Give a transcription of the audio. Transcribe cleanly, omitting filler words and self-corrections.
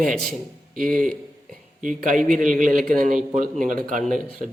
Imagine ഈ കൈവിരലുകളിലേക്ക് തന്നെ ഇപ്പോൾ നിങ്ങളുടെ കണ്ണ്.